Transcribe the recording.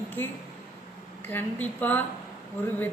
கண்டிப்பாக ஒரு.